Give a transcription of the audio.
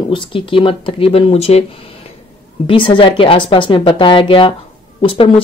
उसकी कीमत तकरीबन मुझे 20,000 के आसपास में बताया गया। उस पर मुझे।